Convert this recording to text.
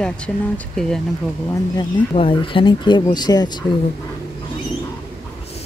আছে না আছে কে জানে, ভগবান জানে। বা এখানে কে বসে আছে গো?